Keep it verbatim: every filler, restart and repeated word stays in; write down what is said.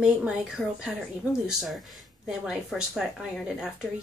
Made my curl pattern even looser than when I first flat ironed, and after a